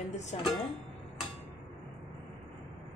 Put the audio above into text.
வெந்துருச்சான்னு.